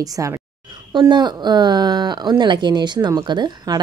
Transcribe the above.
Mix ആവണം. ഒന്നിളക്കിയതിന് ശേഷം നമുക്കത്.